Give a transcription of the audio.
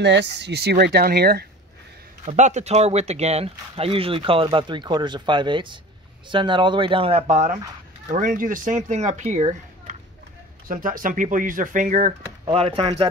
This, you see right down here, about the tar width again. I usually call it about 3/4 or 5/8. Send that all the way down to that bottom. And we're going to do the same thing up here. Sometimes some people use their finger. A lot of times I